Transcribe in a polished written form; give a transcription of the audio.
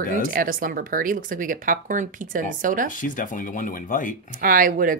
At a slumber party. Looks like we get popcorn, pizza, and soda. She's definitely the one to invite. I would